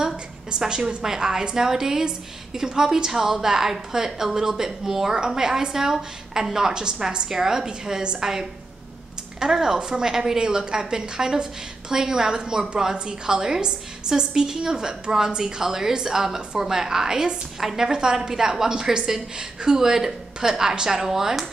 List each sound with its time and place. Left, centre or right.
0.0 s a woman's voice: centre
17.9 s a woman's voice: centre